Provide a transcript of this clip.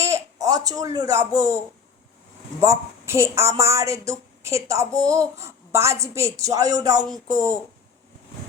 অচল রব, বক্ষে আমার দুঃখে তব বাজবে জয়ডঙ্ক।